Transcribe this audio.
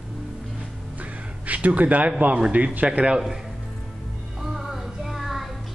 Stuka dive bomber, dude. Check it out. Oh, yeah.